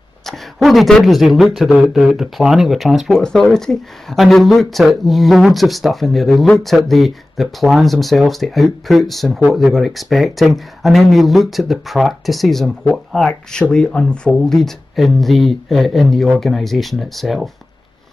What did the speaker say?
What they did was they looked at the planning of a transport authority, and they looked at loads of stuff in there. They looked at the plans themselves, the outputs and what they were expecting, and then they looked at the practices and what actually unfolded in the organisation itself.